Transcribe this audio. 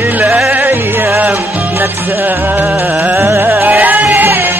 الأيام نكسات.